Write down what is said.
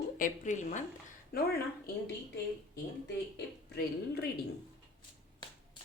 April month. ನೋಡೋಣ in detail ಏನಿದೆ April reading.